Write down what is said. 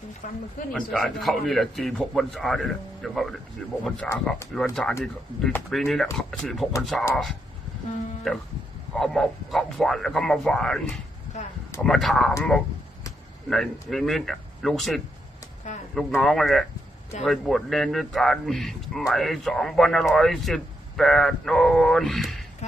ฝันเมื่อคืนนี่ พรรษาเขานี่แหละ46พรรษานี่แหละเดี๋ยวเขา46พรรษาเขาพรรษาที่ปีนี้แหละ46พรรษา แต่เขามาเขาฝันแล้วเขามาฝัน ค่ะ เขามาถามว่าในนิมิตอะลูกศิษย์ ค่ะ ลูกน้องอะไร จ้ะ เคยบวชเนรด้วยกันสมัย2518โน่น ค่